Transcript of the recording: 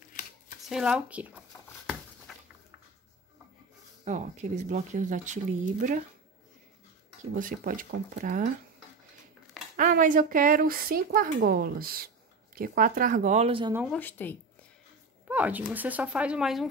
Sei lá o quê. Ó, aqueles bloquinhos da Tilibra, que você pode comprar. Ah, mas eu quero 5 argolas, porque 4 argolas eu não gostei. Pode, você só faz mais um.